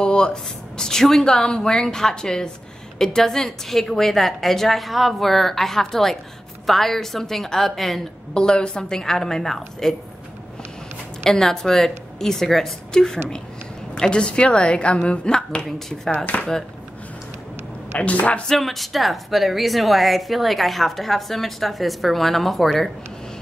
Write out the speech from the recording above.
Chewing gum, wearing patches, it doesn't take away that edge I have where I have to like fire something up and blow something out of my mouth. And that's what e-cigarettes do for me. I just feel like I'm not moving too fast, but I just have so much stuff. But the reason why I feel like I have to have so much stuff is, for one, I'm a hoarder.